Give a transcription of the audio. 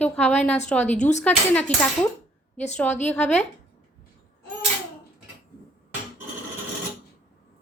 কেউ খাওয়ায় না স্ট্র দিয়ে। জুস খাচ্ছে নাকি ঠাকুর, যে স্ট্র দিয়ে খাবে?